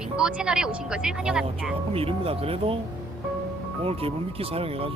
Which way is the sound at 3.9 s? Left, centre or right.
Right.